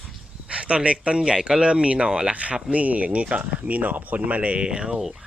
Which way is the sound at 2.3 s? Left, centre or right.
Right.